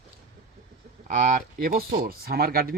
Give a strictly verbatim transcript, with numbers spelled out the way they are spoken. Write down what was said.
আর এবছর summer gardening.